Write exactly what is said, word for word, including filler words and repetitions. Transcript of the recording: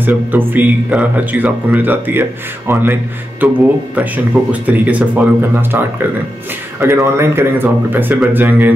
अब तो फ्री हर चीज़ आपको मिल जाती है ऑनलाइन, तो वो पैशन को उस तरीके से फॉलो करना स्टार्ट कर दें। अगर ऑनलाइन करेंगे तो आपके पैसे बच जाएंगे।